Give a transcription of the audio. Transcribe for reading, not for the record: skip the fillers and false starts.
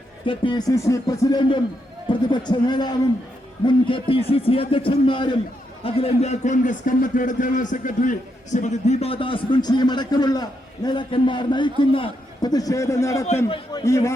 KPCC പ്രസിഡന്റും പ്രതിപക്ഷ നേതാവും മുൻ KPCC അധ്യക്ഷന്മാരും അഖിലേന്ത്യാ കോൺഗ്രസ് കമ്മിറ്റിയുടെ ജനറൽ സെക്രട്ടറി ശ്രീമതി ദീപാദാസ് മുൻഷിയും അടക്കമുള്ള നേതാക്കന്മാർ നയിക്കുന്ന പ്രതിഷേധ നടത്തം ഈ.